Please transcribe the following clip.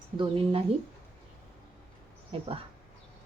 दोन्हींनाही. हे पहा.